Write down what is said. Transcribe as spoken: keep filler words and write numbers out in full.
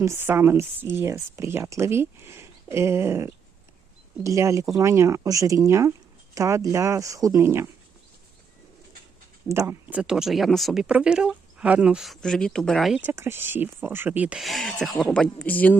Самим є сприятливі для лікування ожиріння та для схуднення. Да, це теж я на собі провірила. Гарно живіт убирається, красиво живіт. Це хвороба жінок.